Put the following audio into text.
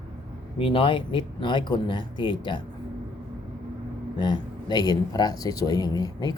มีน้อยนิดน้อยคนนะที่จะนะได้เห็นพระสวยๆอย่างนี้นี่